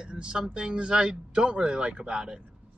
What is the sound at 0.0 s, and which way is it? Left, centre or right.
Speech, right.